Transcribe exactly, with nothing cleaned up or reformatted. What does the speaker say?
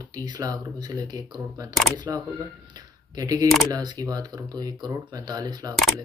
तीस लाख रुपए से लेके एक करोड़ पैंतालीस लाख रुपए। कैटेगरी विलास की बात करूँ तो एक करोड़ पैंतालीस लाख से लेकर।